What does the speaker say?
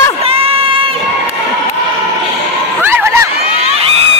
Ay, wala!